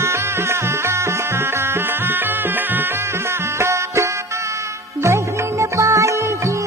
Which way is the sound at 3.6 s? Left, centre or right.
Right.